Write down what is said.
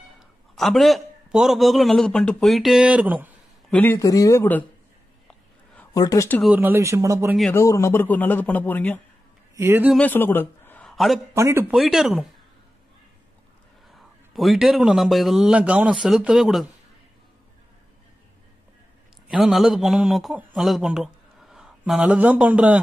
அப்படியே போகிற போக்கில் நல்லது பண்ணிட்டு போயிட்டே இருக்கணும், வெளியே தெரியவே கூடாது. ஒரு ட்ரஸ்ட்டுக்கு ஒரு நல்ல விஷயம் பண்ண போகிறீங்க, ஏதோ ஒரு நபருக்கு ஒரு நல்லது பண்ண போகிறீங்க, எதுவுமே சொல்லக்கூடாது. அப்படியே பண்ணிட்டு போயிட்டே இருக்கணும், போயிட்டே இருக்கணும். நம்ம இதெல்லாம் கவனம் செலுத்தவே கூடாது. ஏன்னா நல்லது பண்ணணும்னு நோக்கம், நல்லது பண்ணுறோம். நான் நல்லது தான் பண்ணுறேன்.